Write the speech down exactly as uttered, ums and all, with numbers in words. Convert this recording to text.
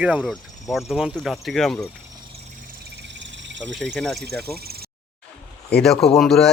Dhatrigram road, Bardhaman to Dhatrigram road. আমি সেইখানে আছি, দেখো। এই দেখো বন্ধুরা।